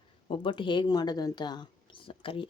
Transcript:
ಒಬ್ಬಟ್ಟು ಹೇಗೆ ಮಾಡೋದು ಅಂತ.